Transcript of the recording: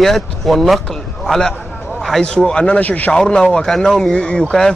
والنقل، على حيث أننا شعرنا وكأنهم.